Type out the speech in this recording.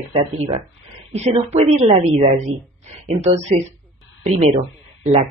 Expectativa. Y se nos puede ir la vida allí. Entonces, primero, la